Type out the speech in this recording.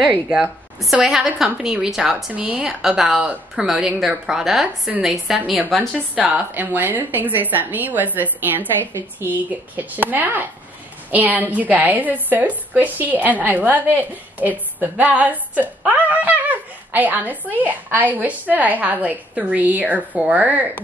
There you go. So I had a company reach out to me about promoting their products, and they sent me a bunch of stuff. And one of the things they sent me was this anti-fatigue kitchen mat. And you guys, it's so squishy and I love it. It's the best. Ah! I honestly, I wish that I had like 3 or 4.